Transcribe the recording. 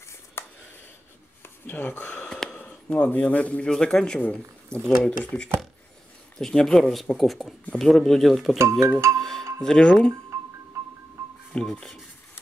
Так, ну ладно, я на этом видео заканчиваю обзор этой штучки. Точнее, обзор, а распаковку. Обзор я буду делать потом. Я его заряжу. Этот.